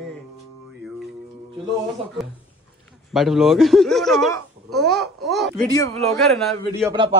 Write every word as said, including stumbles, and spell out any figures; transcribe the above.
चलो सब but vlog O O video vlogger है ना, वीडियो अपना।